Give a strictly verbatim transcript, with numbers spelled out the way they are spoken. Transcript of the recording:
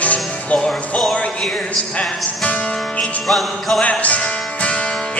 Floor four years past, each run collapsed.